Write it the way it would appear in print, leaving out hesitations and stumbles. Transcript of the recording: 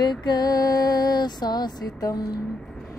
कैसा सितम।